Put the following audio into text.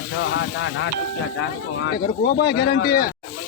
6, 7, 8, 8 રૂપિયા, 408. ઘરકું ભાઈ, ગેરંટી.